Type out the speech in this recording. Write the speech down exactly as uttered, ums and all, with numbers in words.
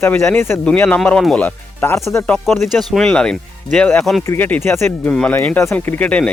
হিসাবে জানি, সে দুনিয়ার number one bowler. তার সাথে টক্কর দিচ্ছে সুনীল নারিন, যে এখন ক্রিকেট ইতিহাসে, মানে ইন্টারন্যাশনাল ক্রিকেটে নেই।